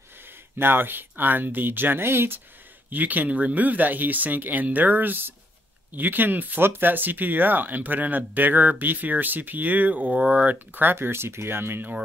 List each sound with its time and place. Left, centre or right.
0.6 s speech: right
2.9 s speech: right